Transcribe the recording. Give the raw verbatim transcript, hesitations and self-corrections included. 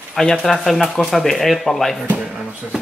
Allá atrás hay una cosa de Herbalife. Ok, ah, no sé si.